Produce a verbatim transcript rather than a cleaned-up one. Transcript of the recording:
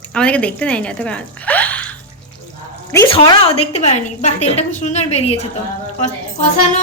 আমাদেরকে দেখতে দেয়নি এত। দেখি সরাও, দেখতে পাইনি। বাহ, তেলটা খুব সুন্দর বেরিয়েছে তো। কষানো।